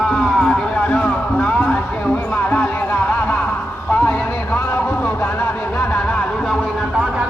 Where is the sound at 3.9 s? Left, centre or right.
Left.